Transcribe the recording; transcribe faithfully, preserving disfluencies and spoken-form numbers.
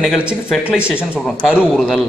நிகழ்ச்சிக்கு ஃபெர்டிலைசேஷன் சொல்றோம், கரு உறுதல்.